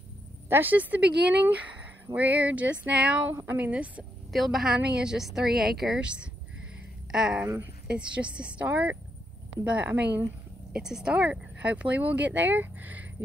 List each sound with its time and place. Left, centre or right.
0.5 s speech: right
3.4 s a woman's voice: right
4.3 s a woman's voice: centre
5.9 s speech: centre
10.7 s a woman's voice: centre
11.1 s speech: right